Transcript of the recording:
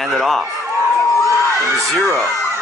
Hand it off. Number 0.